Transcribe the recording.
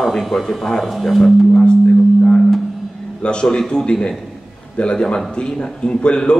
In qualche parte, a far più vasta e lontana la solitudine della Diamantina, in quell'ora.